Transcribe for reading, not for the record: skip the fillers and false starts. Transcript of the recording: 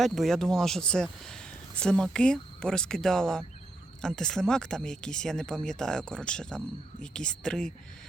Бо я думала, що це слимаки, порозкидала антислимак там якийсь, я не пам'ятаю, коротше, там якісь три.